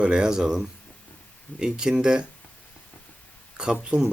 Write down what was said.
Böyle yazalım. İlkinde kaplumbağa.